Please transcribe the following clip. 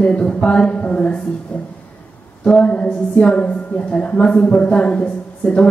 De tus padres cuando naciste. Todas las decisiones, y hasta las más importantes, se toman.